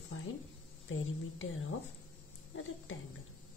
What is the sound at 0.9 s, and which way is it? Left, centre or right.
Speech, left.